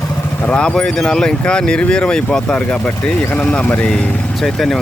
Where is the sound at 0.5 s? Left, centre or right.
Centre.